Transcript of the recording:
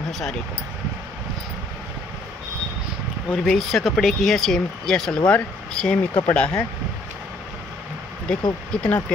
है सारे का। और वे इस कपड़े की है सेम, या सलवार सेम ही कपड़ा है। देखो कितना।